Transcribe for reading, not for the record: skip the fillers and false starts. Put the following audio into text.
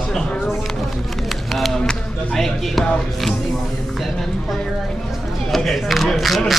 I gave out 7 player IDs. Okay, so you have 7.